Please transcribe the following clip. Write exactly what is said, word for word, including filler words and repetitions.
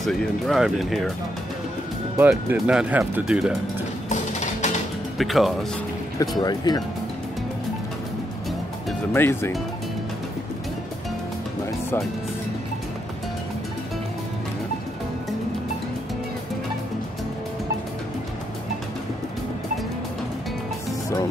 And drive in here, but did not have to do that because it's right here. It's amazing. Nice sights. Yeah. So.